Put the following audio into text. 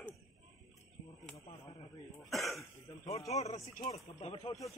छोड़ छोड़ रस्सी छोड़, छोड़ छोड़।